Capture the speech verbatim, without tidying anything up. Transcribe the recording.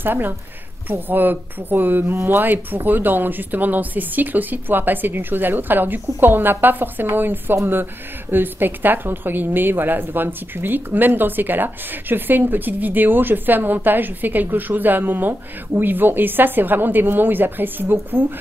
Pour, pour moi et pour eux, dans, justement dans ces cycles aussi, de pouvoir passer d'une chose à l'autre. Alors du coup, quand on n'a pas forcément une forme euh, spectacle, entre guillemets, voilà, devant un petit public, même dans ces cas-là, je fais une petite vidéo, je fais un montage, je fais quelque chose à un moment où ils vont, et ça c'est vraiment des moments où ils apprécient beaucoup.